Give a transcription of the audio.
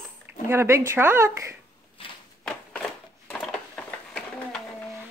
You got a big truck.